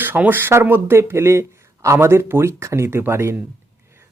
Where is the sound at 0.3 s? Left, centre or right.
Right.